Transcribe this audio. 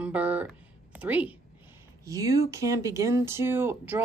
Number 3, you can begin to draw.